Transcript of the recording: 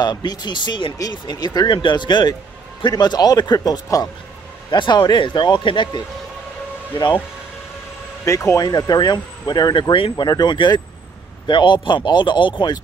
BTC and ETH and Ethereum does good, pretty much all the cryptos pump. That's how it is. They're all connected. You know, Bitcoin, Ethereum, when they're in the green, when they're doing good, they're all pump. All the altcoins.